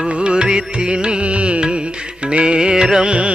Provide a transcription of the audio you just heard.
తిని నేరం.